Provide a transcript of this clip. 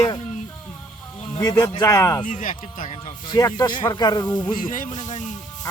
বিদেশ যায় আছে, সে একটা সরকারের উপযুক্ত। মনে করেন।